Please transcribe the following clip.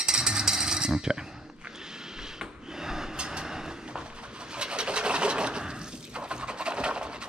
Okay.